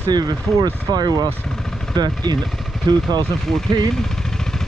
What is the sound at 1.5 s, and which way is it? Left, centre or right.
Vehicle, centre.